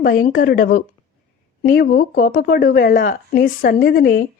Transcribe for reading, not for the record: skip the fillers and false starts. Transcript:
భయంకరుడవు. నీవు కోపపడు వేళ నీ సన్నిధిని